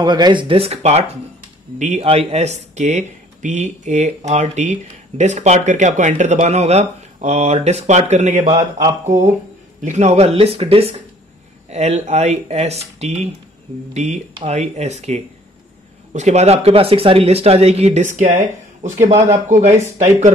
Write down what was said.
होगा guys disk part, DISKPART, disk part करके आपको एंटर दबाना होगा। और डिस्क पार्ट करने के बाद आपको लिखना होगा list disk, LISTDISK। उसके बाद आपके पास एक सारी लिस्ट आ जाएगी डिस्क क्या है। उसके बाद आपको गाइस टाइप करना।